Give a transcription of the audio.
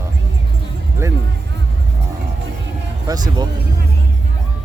Lent festival.